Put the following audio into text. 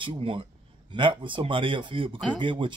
You want, not what somebody else feel, because get what?